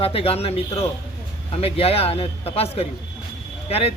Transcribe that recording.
સાથે ગામના મિત્રો અમે ગયા અને તપાસ કર્યું ત્યારે.